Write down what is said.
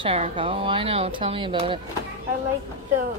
Shark. Oh, I know. Tell me about it. I like the